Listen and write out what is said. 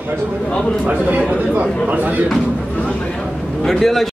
گڈی والا۔